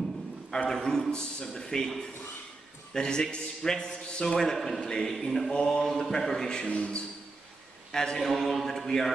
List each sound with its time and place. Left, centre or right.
0.7 s a man's voice: centre
4.4 s a man's voice: centre
4.8 s a man's voice: centre
5.1 s a sound: centre
5.7 s a man's voice: centre
6.7 s a man's voice: left
7.9 s a man's voice: centre
8.3 s a man's voice: centre